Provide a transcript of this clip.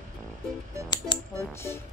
옳지.